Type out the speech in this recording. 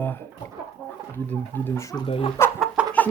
Gidin gidin şurada.